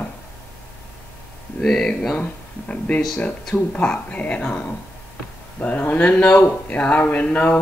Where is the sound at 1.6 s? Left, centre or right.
Centre.